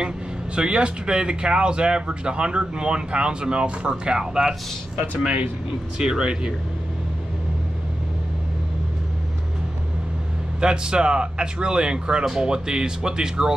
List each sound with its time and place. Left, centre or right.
0.6 s speech: right
10.6 s speech: right